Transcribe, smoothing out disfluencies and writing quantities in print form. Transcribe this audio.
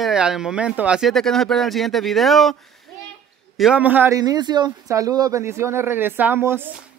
Al momento. Así es de que no se pierdan el siguiente video. Y vamos a dar inicio. Saludos, bendiciones, regresamos.